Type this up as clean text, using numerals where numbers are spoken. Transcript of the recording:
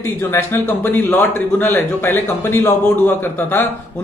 जो national company law tribunal है, जो पहले company law board हुआ करता था,